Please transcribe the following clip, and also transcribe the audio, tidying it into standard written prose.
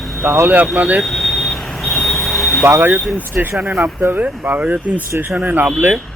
তাহলে আপনাদের বাঘাযতীন স্টেশনে নামতে হবে। বাঘাযতীন স্টেশনে নামলে